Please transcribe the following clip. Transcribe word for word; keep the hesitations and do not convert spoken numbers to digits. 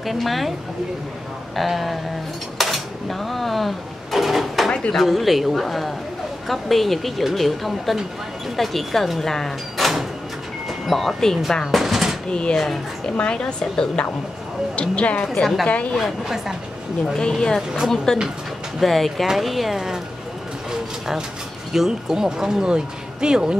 Cái máy à, nó máy tự động dữ liệu uh, copy những cái dữ liệu thông tin, chúng ta chỉ cần là bỏ tiền vào thì uh, cái máy đó sẽ tự động trích ra những cái những cái thông tin về cái uh, dưỡng của một con người. Ví dụ.